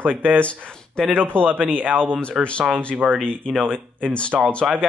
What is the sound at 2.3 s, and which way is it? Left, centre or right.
Speech, centre.